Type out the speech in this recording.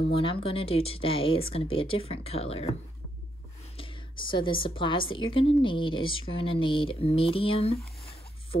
What I'm going to do today is going to be a different color. So the supplies that you're going to need is you're going to need medium